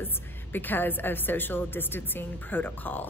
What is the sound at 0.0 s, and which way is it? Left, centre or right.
A woman's voice, centre.